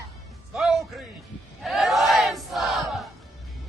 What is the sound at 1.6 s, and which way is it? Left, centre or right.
Battle cry, centre.